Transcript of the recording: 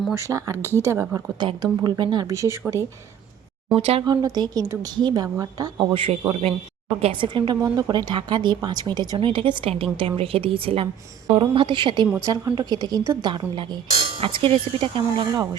মশলা আর ঘিটা ব্যবহার করতে একদম ভুলবেন না, আর বিশেষ করে মোচার ঘন্টতে কিন্তু ঘি ব্যবহারটা অবশ্যই করবেন। গ্যাসের ফ্লেমটা বন্ধ করে ঢাকা দিয়ে 5 মিনিটের জন্য এটাকে স্ট্যান্ডিং টাইম রেখে দিয়েছিলাম। গরম ভাতের সাথে মোচার ঘন্ট খেতে কিন্তু দারুণ লাগে। আজকের রেসিপিটা কেমন লাগলো অবশ্যই।